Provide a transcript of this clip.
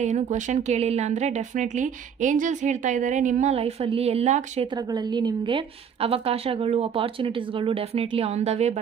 ಏನು ಕ್ವಶನ್ ಕೇಳಿಲ್ಲ ಅಂದರೆ ಡೆಫಿನೆಟ್ಲಿ ಏಂಜಲ್ಸ್ ಹೇಳ್ತಾ ಇದ್ದಾರೆ, ನಿಮ್ಮ ಲೈಫಲ್ಲಿ ಎಲ್ಲ ಕ್ಷೇತ್ರಗಳಲ್ಲಿ ನಿಮಗೆ ಅವಕಾಶಗಳು, ಅಪಾರ್ಚುನಿಟೀಸ್ಗಳು definitely on the way.